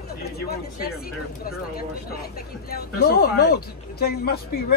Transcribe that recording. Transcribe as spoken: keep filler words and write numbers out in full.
You, you won't see them. They're, they're all washed off. They're so fine. No, no, they must be.